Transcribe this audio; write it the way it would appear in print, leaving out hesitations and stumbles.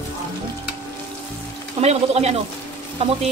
Mamaya magluto kami ano, kamote.